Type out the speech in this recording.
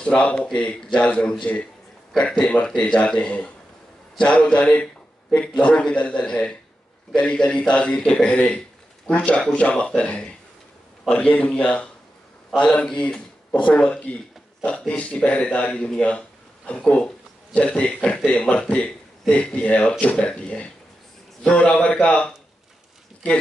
सुरागों के एक जाल में उलझे कटते मरते जाते हैं। चारों जानिब एक लहू की दलदल है, गली गली ताज़ीर के पहरे, कूचा कूचा मक्तल है। और ये दुनिया आलमगीर उख़ुव्वत की तक़दीस की पहरेदारी दुनिया हमको जलते कटते मरते देखती है और चुप रहती है। ज़ोरावर का के।